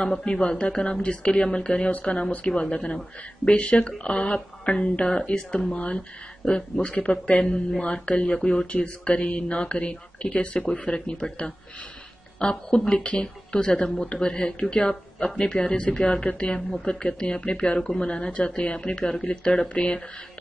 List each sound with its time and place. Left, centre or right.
0.2 s speech: left
1.9 s speech: left
6.9 s speech: left